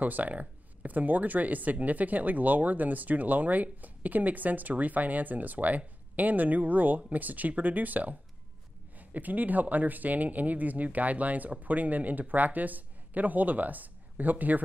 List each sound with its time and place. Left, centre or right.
0.0 s speech: right